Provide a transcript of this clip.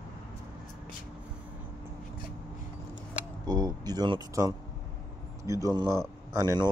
Bu gidonu tutan gidonla hani.